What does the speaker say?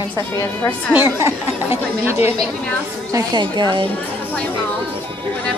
Sophia the person here. You do? Mickey Mouse. Okay, good. I play them all. Whenever.